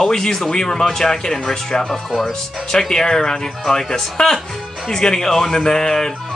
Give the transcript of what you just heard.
Always use the Wii remote jacket and wrist strap, of course. Check the area around you. I like this. He's getting owned in the head.